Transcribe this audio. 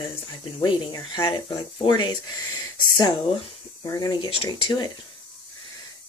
I've been waiting. I've had it for like 4 days. So we're gonna get straight to it.